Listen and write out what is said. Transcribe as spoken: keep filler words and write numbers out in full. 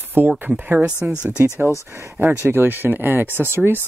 For comparisons, details, and articulation and accessories.